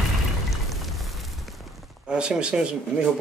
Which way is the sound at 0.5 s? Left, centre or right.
Centre.